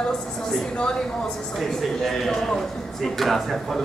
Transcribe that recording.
Si son sinónimos o si son distintos. Sí, gracias por